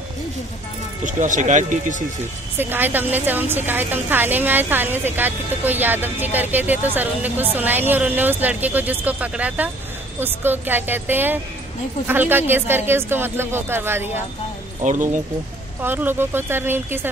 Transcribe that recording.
उसके बाद शिकायत की किसी से? शिकायत हमने जब हम थाने में आए, थाने में शिकायत की तो कोई यादव जी करके थे, तो सर उनने कुछ सुना ही नहीं और उनने उस लड़के को जिसको पकड़ा था उसको क्या कहते हैं हल्का केस करके उसको मतलब वो करवा दिया। और लोगों को? और लोगों को सर नहीं, उनकी।